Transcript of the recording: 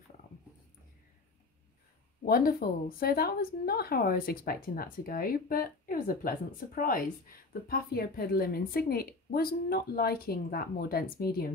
Wonderful. So that was not how I was expecting that to go, but it was a pleasant surprise. The Paphiopedilum insigne was not liking that more dense medium.